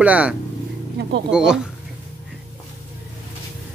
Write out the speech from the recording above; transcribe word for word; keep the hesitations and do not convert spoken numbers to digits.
Pula. Yung kuko Kuko. ko.